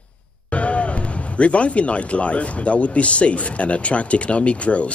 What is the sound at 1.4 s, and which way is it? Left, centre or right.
A man's voice, left.